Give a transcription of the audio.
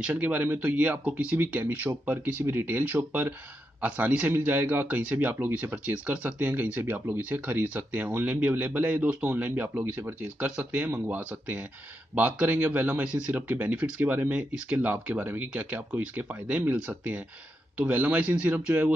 के बारे में, तो ये आपको किसी भी केमिस्ट शॉप पर, किसी भी रिटेल शॉप पर आसानी से मिल जाएगा। कहीं से भी आप लोग इसे परचेज़ कर सकते हैं, कहीं से भी आप लोग इसे खरीद सकते हैं। ऑनलाइन भी अवेलेबल है ये दोस्तों, ऑनलाइन भी आप लोग इसे परचेज़ कर सकते हैं, मंगवा सकते हैं। बात करेंगे वेलामाइसिन सिरप के बेनिफिट्स के बारे में, इसके लाभ के बारे में कि क्या क्या आपको इसके फ़ायदे मिल सकते हैं। तो वेलामाइसिन सिरप जो है वो